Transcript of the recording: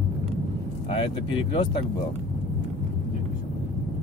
А это перекресток был?